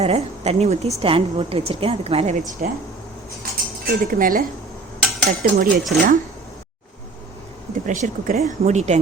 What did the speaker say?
தண்ணி ஊற்றி ஸ்டாண்ட் போட்டு வச்சுருக்கேன், அதுக்கு மேலே வச்சுட்டேன். இதுக்கு மேலே தட்டு மூடி வச்சிடலாம். இது ப்ரெஷர் குக்கரை மூடிட்டேங்க.